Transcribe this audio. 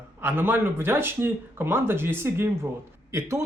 Аномально вдячні команда GSC Game World. І тут.